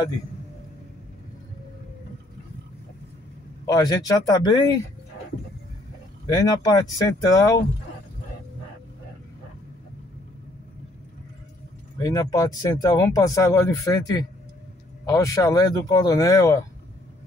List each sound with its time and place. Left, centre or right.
3.6 s speech: centre
6.2 s speech: centre
12.0 s speech: centre